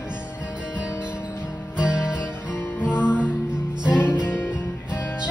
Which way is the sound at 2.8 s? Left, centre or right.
Left.